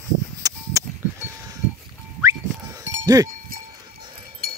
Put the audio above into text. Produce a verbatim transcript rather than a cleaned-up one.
Di.